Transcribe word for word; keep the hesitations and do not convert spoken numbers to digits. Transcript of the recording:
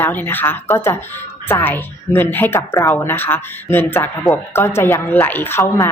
แล้วเนี่ยนะคะ ก็จะจ่ายเงินให้กับเรานะคะ เงินจากระบบก็จะยังไหลเข้ามา